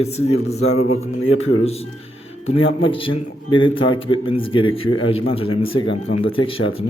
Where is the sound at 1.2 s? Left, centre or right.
Left.